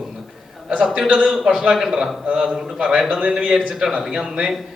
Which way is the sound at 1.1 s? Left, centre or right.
Centre.